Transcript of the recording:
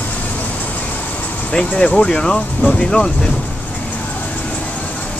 20 de julio, ¿no? 2011.